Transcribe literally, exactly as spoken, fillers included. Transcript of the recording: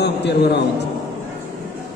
Первый раунд.